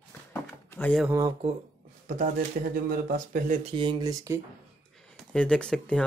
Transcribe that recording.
आइए अब हम आपको बता देते हैं जो मेरे पास पहले थी इंग्लिश की। ये देख सकते हैं।